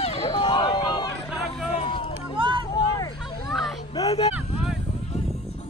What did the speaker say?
Move it!